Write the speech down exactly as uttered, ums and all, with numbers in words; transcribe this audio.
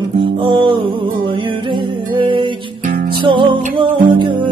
Ağla yürek, çağla.